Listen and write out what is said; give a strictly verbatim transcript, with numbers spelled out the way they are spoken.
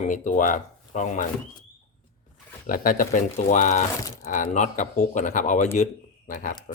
มีตัวกล้องมัน แล้วก็จะเป็นตัว น็อตกับพุกนะครับ เอาไว้ยึดนะครับ